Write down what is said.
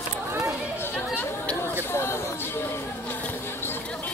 Let's get the ball.